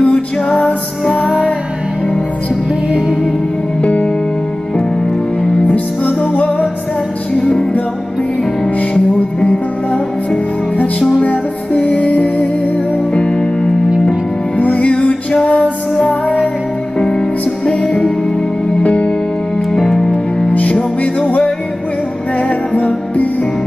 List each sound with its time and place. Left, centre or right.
0.0 s music: left
3.8 s music: left
6.0 s music: left
8.9 s music: left
13.1 s music: left
14.6 s music: left
17.0 s music: left
18.8 s music: left
19.8 s music: centre
20.1 s music: left
22.8 s music: left